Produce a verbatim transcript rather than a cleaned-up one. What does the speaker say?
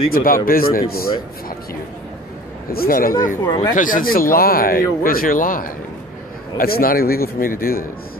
It's about business. People, right? Fuck you. It's not illegal. Because it's a lie. Because you're lying. Okay. It's not illegal for me to do this.